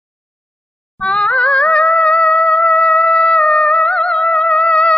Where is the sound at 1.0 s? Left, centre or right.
Left.